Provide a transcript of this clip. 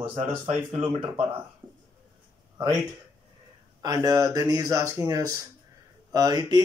That is 5 km per hour, right? And then he is asking us, he takes